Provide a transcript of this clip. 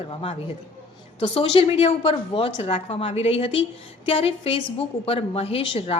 કરવામાં આવી હતી. તો સોશિયલ મીડિયા ઉપર વોચ રાખવામાં આવી રહી હતી, ત્યારે ફેસબુક ઉપર મહેશ.